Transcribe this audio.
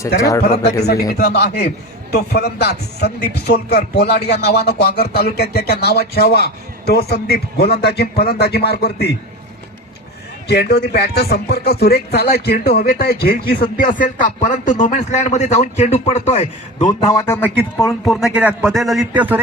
दरम्यान चार ट्रॉफ्या ठेवलेल्या आहेत. फलंदाजीसाठी मित्रांनो आहे तो फलंदाज संदीप सोलकर. पोलाड या नावानं गुहागर तालुक्यात ज्याच्या नावाची हवा तो संदीप गोलंदाजी फलंदाजी मार्गवरती. चेंडू आणि बॅटचा संपर्क सुरेख झालाय. चेंडू हवेत आहे, झेलची संधी असेल का? परंतु no man's land मध्ये जाऊन चेंडू पडतोय. दोन धावा तर नक्कीच पळून पूर्ण केल्यात. पदे ललित्य सुरेख.